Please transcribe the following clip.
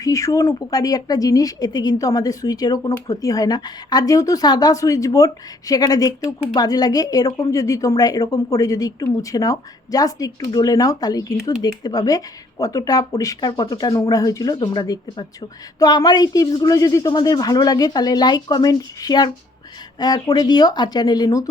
ভীষণ উপকারী একটা জিনিস, এতে কিন্তু আমাদের সুইচেরও কোনো ক্ষতি হয় না। আর যেহেতু সাদা সুইচ বোর্ড, সেখানে দেখতেও খুব বাজে লাগে। এরকম যদি তোমরা এরকম করে যদি একটু মুছে নাও, জাস্ট একটু ডলে নাও, তাহলে কিন্তু দেখতে পাবে কতটা পরিষ্কার, কতটা নোংরা হয়েছিল তোমরা দেখতে পাচ্ছ। তো আমার এই টিপসগুলো যদি তোমাদের ভালো লাগে তাহলে like, comment, share করে দিও। আর চ্যানেলে নতুন